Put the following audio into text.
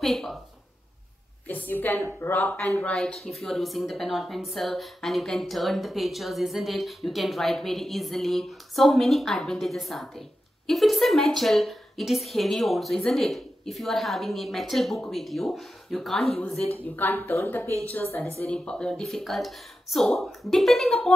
Paper. Yes, you can rub and write if you are using the pen or pencil, and you can turn the pages, isn't it? You can write very easily. So many advantages are there. If it is a metal, it is heavy also, isn't it? If you are having a metal book with you, you can't use it, you can't turn the pages, that is very difficult. So depending upon